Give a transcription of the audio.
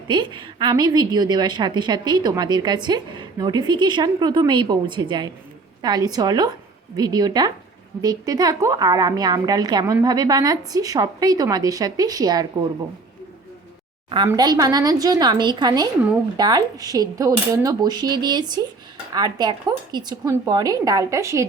আমি ভিডিও দেওয়ার সাথে সাথেই তোমাদের কাছে নোটিফিকেশান প্রথমেই পৌঁছে যায়। তাহলে চলো ভিডিওটা দেখতে থাকো, আর আমি আমডাল কেমনভাবে বানাচ্ছি সবটাই তোমাদের সাথে শেয়ার করব। আমডাল বানানোর জন্য আমি এখানে মুগ ডাল সেদ্ধর জন্য বসিয়ে দিয়েছি। আর দেখো কিছুক্ষণ পরে ডালটা সেদ্ধ।